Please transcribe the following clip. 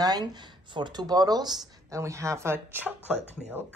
For 2 bottles. Then we have a chocolate milk.